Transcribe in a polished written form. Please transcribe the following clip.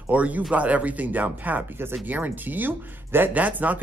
or you've got everything down pat, because I guarantee you that that's not